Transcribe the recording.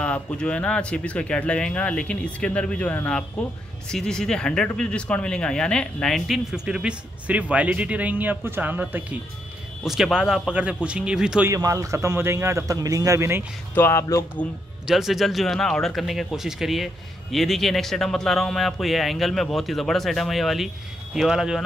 आपको जो है ना 6 पीस का कैट लगेगा, लेकिन इसके अंदर भी जो है ना आपको सीधे सीधे 100 रुपीज़ डिस्काउंट मिलेगा, यानी 1950 रुपीज़ सिर्फ वैलिडिटी रहेंगी आपको चांद रात तक की। उसके बाद आप अगर से पूछेंगे भी तो ये माल ख़त्म हो जाएगा, जब तक मिलेगा भी नहीं। तो आप लोग जल्द से जल्द जो है ना ऑर्डर करने की कोशिश करिए। ये देखिए नेक्स्ट आइटम बतला रहा हूँ मैं आपको, ये एंगल में बहुत ही ज़बरदस्त आइटम है ये वाला जो है।